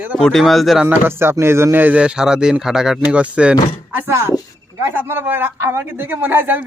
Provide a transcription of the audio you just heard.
পুঁটি মাছ দিয়ে রান্না করছে আপনি, এই জন্য এই যে সারাদিন খাটাখাটনি করছেন। আচ্ছা গাইস, আপনারা বলেন, আমাকে দেখে মনে হয় যে আমি।